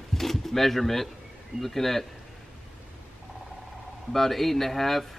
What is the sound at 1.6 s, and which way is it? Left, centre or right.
Speech, centre.